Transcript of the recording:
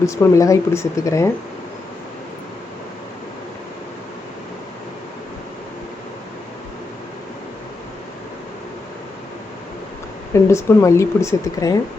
Spoon மிளகாய் பொடி சேர்த்துக்கிறேன். 2 ஸ்பூன் மல்லிப்பொடி சேர்த்துக்கிறேன்.